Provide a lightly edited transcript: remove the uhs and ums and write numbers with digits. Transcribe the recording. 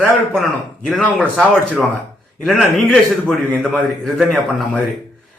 Travel பண்ணணும், இல்லைன்னா உங்களை சாவடிச்சிருவாங்க, இல்லைன்னா நீங்களே செத்து போயிடுவீங்க. இந்த மாதிரி ரிதன்யா பண்ண மாதிரி.